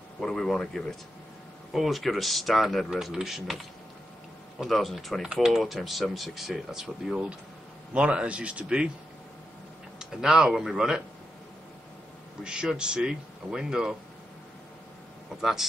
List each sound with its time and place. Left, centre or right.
0.2 s speech: centre
4.6 s speech: centre
9.9 s speech: centre
12.4 s speech: centre